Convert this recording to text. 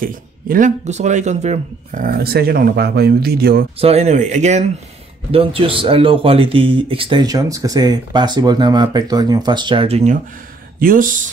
Okay. Yun lang. Gusto ko lang i-confirm. Extension ako napahaba yung video. So anyway, again, don't use low quality extensions kasi possible na maapektuhan yung fast charging nyo. Use